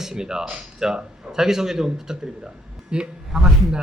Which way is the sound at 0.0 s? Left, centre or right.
Centre.